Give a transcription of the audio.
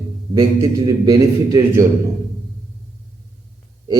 ব্যক্তিটির বেনিফিটের জন্য।